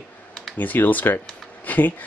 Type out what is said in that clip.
You can see the little skirt. Okay.